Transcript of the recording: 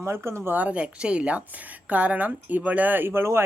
നമ്മൾക്കൊന്നും വേറെ രക്ഷയില്ല. കാരണം ഇവളുമായിട്ട്.